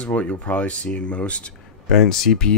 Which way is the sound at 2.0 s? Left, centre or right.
Centre.